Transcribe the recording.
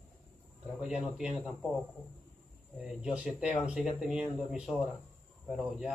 Creo que ya no tiene tampoco. José Esteban sigue teniendo emisora, pero ya.